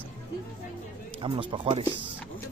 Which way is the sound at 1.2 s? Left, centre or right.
Right.